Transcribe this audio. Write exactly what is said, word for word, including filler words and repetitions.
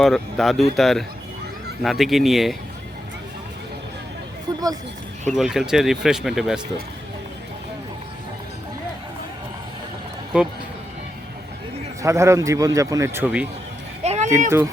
দাদু তার নাতিকে নিয়ে ফুটবল খেলছে। ফুটবল খেলছে, রিফ্রেশমেন্টে ব্যস্ত। খুব সাধারণ জীবনযাপনের ছবি, কিন্তু।